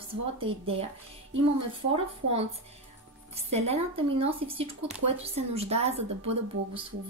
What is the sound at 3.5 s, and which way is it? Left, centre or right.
A woman's voice, centre.